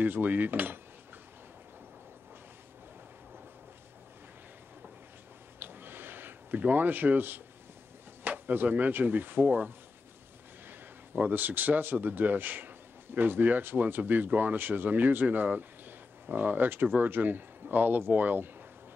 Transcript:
Easily eaten. The garnishes, as I mentioned before, are the success of the dish, is the excellence of these garnishes. I'm using a extra virgin olive oil.